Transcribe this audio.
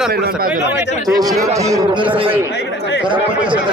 तुळशीरामजी Rupnar साहेब, ग्रामपंचायत.